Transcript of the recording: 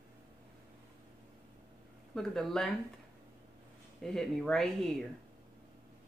Look at the length. It hit me right here.